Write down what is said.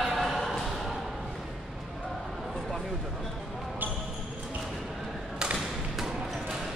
पानी।